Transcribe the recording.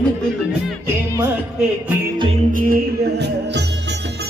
दुल्हन के माथे की बिंदिया।